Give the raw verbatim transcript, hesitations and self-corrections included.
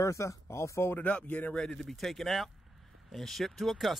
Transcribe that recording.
Bertha, all folded up, getting ready to be taken out and shipped to a customer.